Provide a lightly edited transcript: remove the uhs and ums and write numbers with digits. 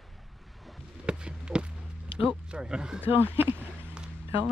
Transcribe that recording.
Oh, sorry. Don't.